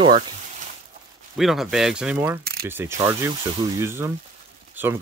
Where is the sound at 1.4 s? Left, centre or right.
Centre.